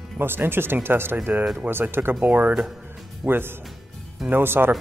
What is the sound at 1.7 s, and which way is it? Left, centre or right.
Speech, right.